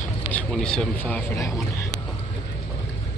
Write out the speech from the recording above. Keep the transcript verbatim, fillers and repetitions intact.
twenty-seven five for that one.